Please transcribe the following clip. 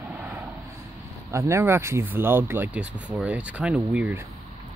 I've never actually vlogged like this before. It's kind of weird.